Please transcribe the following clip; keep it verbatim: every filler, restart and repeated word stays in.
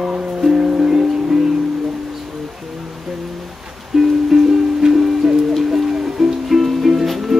I dreamed that you dreamed of. Do you